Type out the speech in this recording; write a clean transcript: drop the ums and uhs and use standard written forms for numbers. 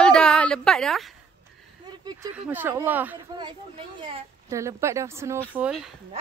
Dah lebat dah. Masya Allah. Dah lebat dah snowfall.